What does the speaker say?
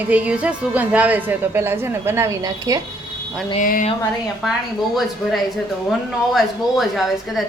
થઈ ગયું છે, સુગંધ આવે છે, તો પહેલાં છે ને બનાવી નાખીએ. અને અમારે અહીંયા પાણી બહુ જ ભરાય છે, તો હોર્નનો અવાજ બહુ જ આવે છે કદાચ.